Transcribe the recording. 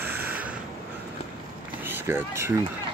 It's got two.